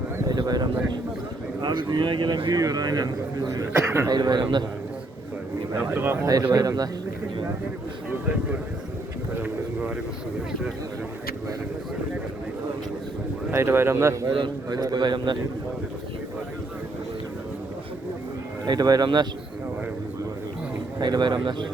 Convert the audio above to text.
Hayırlı bayramlar. Abi dünya gelen büyüyor aynen. Hayırlı bayramlar. Hayırlı bayramlar. Bayramınız mübarek olsun gençler. Hayırlı bayramlar. Hayırlı bayramlar. Hayırlı bayramlar. Hayırlı bayramlar.